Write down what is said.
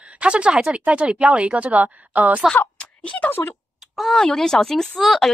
他甚至还在这里标了一个这个色号。咦，当时我就啊有点小心思，哎。